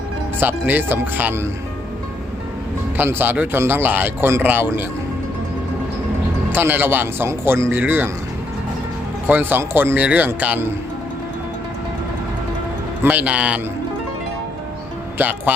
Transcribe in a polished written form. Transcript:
ศัพท์นี้สำคัญ ท่านสาธุชนทั้งหลายคนเราเนี่ย ถ้าในระหว่างสองคนมีเรื่อง คนสองคนมีเรื่องกัน ไม่นาน จากความ